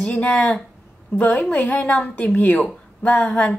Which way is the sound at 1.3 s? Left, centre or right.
Centre.